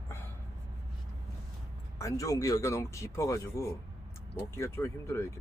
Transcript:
안 좋은 게 여기가 너무 깊어가지고 먹기가 좀 힘들어요. 이렇게.